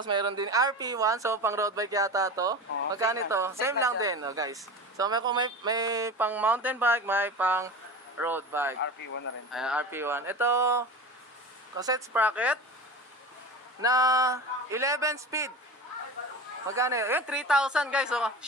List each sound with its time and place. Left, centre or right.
0.0 s speech: centre
8.8 s speech: left
9.5 s speech: centre
13.7 s speech: centre
16.6 s speech: centre